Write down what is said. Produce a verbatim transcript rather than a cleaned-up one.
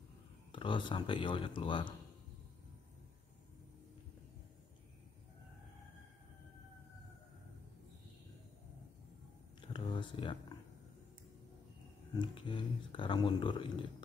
Terus sampai iolnya keluar. Terus ya. Oke, sekarang mundur injektor.